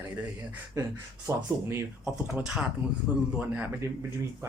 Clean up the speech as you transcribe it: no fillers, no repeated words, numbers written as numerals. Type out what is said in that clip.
อะไรเลยเออความสูงนี่ความสูงธรรมชาติล้วนๆนะฮะไม่ได้มี